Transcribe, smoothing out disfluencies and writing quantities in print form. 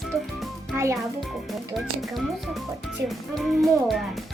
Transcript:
А яблуко поточе кому захотів море.